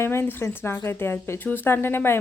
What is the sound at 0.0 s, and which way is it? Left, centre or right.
Speech, left.